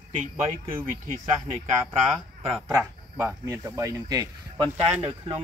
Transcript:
ទី3គឺវិធីសាស្ត្រនៃការប្រើប្រាស់បាទមានតែ3ហ្នឹងទេប៉ុន្តែនៅក្នុង។